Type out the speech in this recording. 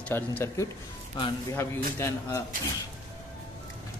Charging circuit, and we have used an